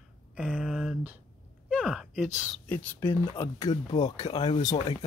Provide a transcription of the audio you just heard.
And yeah, it's been a good book. I was like,